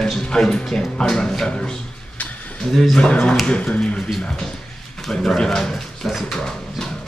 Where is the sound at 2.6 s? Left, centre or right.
Centre.